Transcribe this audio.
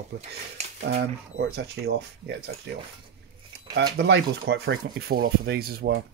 Properly. Or it's actually off. Yeah, it's actually off. The labels quite frequently fall off of these as well.